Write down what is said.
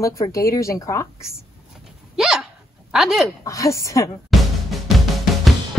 Look for gators and crocs? Yeah, I do. Awesome.